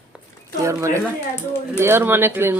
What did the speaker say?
ದೇವ್ರ ಮನೆ ಕ್ಲೀನ್.